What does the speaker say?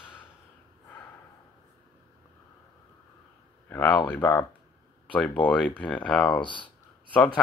And I only buy Playboy, Penthouse. Sometimes.